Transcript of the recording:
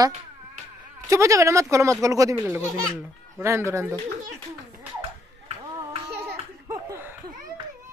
चुप हो जा बेटा, मत खोलो मत खोलो, गोदी में ले लो, गोदी में ले लो, रहने दो रहने दो।